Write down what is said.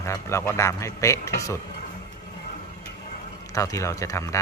ครับ เราก็ดามให้เป๊ะที่สุด เท่าที่เราจะทำได้